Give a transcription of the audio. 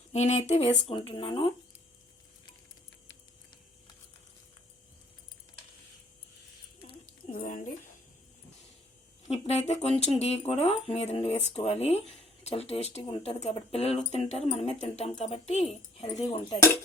నేనైతే వేసుకుంటున్నాను. ఇదిగోండి, ఇప్పుడైతే కొంచెం గీ కూడా మీద నుండి వేసుకోవాలి. చాలా టేస్టీగా ఉంటుంది కాబట్టి పిల్లలు తింటారు, మనమే తింటాం కాబట్టి హెల్తీగా ఉంటుంది.